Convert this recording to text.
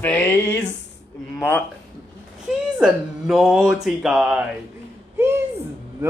Face. He's a naughty guy. He's